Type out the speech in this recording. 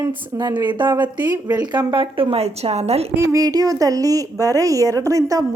Friends, ನಾನು Vedavathi. Welcome back to my channel. ಈ ವಿಡಿಯೋದಲ್ಲಿ ಬರೀ 2ರಿಂದ